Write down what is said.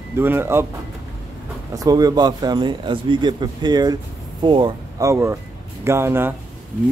Doing it up. That's what we're about, family, as we get prepared for our Ghana.